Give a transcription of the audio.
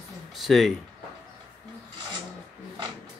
Sei.